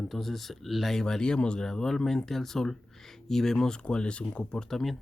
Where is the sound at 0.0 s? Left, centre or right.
Centre.